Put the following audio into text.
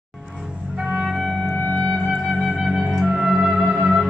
(no speech)